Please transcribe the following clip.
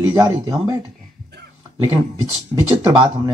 जा रही थी, हम बैठ गए। लेकिन विचित्र बात हमने।